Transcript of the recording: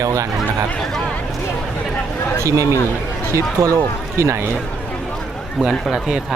ยวกันนะครับ ที่ไม่มีที่ทั่วโลกที่ไหน เหมือนประเทศไทย